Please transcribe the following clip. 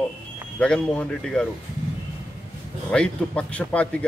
జగన్మోహన్ రెడ్డి గారు రైతు పక్షపాతిగా.